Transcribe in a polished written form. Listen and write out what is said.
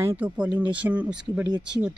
तो पॉलिनेशन उसकी बड़ी अच्छी होती।